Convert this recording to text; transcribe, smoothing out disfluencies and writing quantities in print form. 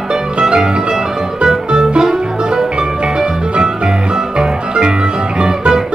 (no speech)